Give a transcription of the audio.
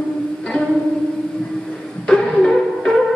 (no speech)